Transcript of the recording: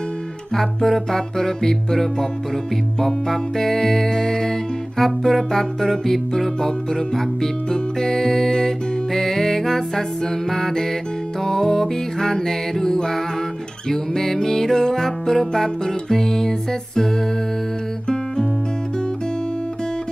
アップルパップルピップルポップルピッポッパッペー。アップルパップルピップルポップルパッピップペー。ペガサスまで飛び跳ねるわ。夢見るアップルパップルプリンセス。